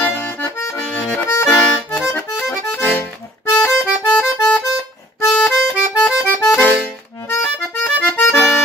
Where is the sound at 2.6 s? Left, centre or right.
Centre.